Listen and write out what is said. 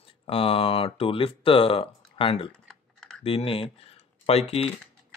To lift the handle. దీన్ని పైకి.